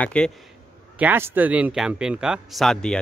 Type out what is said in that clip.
के catch the rain campaign का साथ दिया।